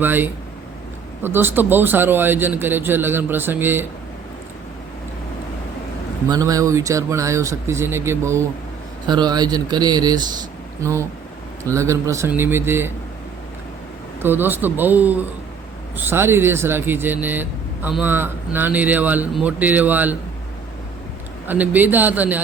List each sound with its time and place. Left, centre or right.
0.0 s speech: centre
6.2 s speech: centre
14.2 s speech: centre
21.4 s speech: centre